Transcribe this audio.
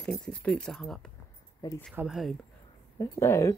Thinks its boots are hung up, ready to come home. I don't know.